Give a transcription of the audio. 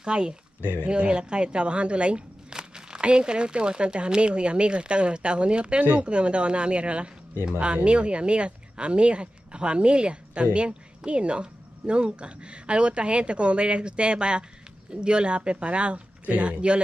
Calle. De verdad. Yo en la calle trabajando ahí. Ahí en Caribe tengo bastantes amigos y amigas que están en los Estados Unidos, pero nunca me han mandado nada a mí a regalar. Amigos y amigas, amigas, familias también. Y no, nunca. Hay otra gente, como ven ustedes, vaya, Dios les ha preparado. Sí. Dios.